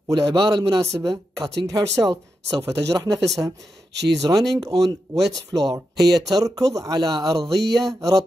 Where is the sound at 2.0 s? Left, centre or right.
Right.